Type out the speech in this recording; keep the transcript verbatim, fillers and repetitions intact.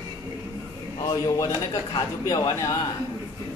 哦，有我的那个卡就不要玩了啊。